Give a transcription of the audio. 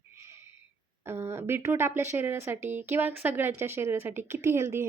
Beetroot आपल्या शरीरासाठी किंवा सगळ्यांच्या शरीरासाठी किती हेल्दी.